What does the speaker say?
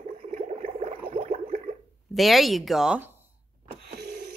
There you go.